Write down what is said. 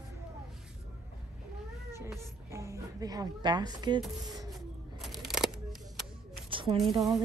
They have baskets, $20.